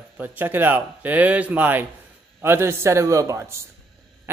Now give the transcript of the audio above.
But check it out. There's my other set of robots.